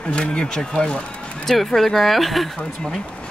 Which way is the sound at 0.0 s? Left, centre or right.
Left.